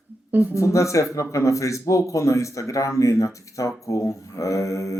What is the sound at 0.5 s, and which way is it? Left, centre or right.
Speech, left.